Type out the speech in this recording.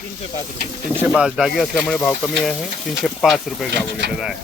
305 रुपये. 305. डागी असल्यामुळे भाव कमी आहे. 305 रुपये भाव गेलेला आहे.